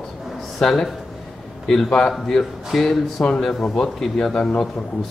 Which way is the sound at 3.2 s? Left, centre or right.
Centre.